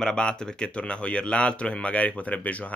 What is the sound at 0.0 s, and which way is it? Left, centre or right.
Speech, centre.